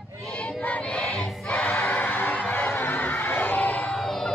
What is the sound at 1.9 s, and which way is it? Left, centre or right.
Music, left.